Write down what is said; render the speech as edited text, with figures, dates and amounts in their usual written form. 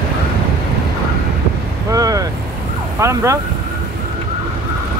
Woi, kalem bro.